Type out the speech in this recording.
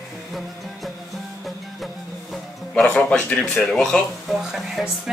مرة أخرى مابقاش ديري بسأله، واخا؟ واخا الحاج.